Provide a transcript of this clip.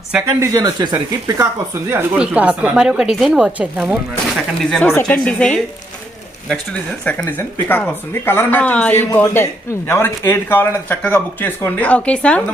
Second design వచ్చేసరికి peacock వస్తుంది, అది కూడా పికాక్. మరొక డిజైన్ వాచ్ చేద్దాము. Second design. So, second design. Next design, second design peacock వస్తుంది. కలర్ మ్యాచింగ్ ఈ border. ఎవరికి ఏది కావాలన్నది చక్కగా బుక్ చేసుకోండి. Okay sir.